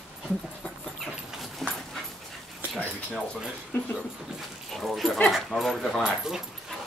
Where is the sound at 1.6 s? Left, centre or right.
Centre.